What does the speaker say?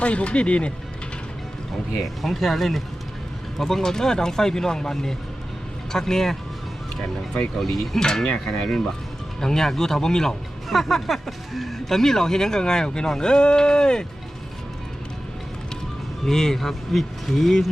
ไฟลุกดีๆนี่ ของแท้ ของแท้เลยนี่ มาเบิ่งเอาเด้อดังไฟพี่น้องบ้านนี้คักแน่ การดังไฟเกาหลีดังยากขนาดนั้นบ่ ดังยากอยู่ถ้าบ่มีเหล้า แต่มีเหล้าเฮ็ดหยังก็ง่ายหรอกพี่น้องเอ้ย นี่ครับวิถี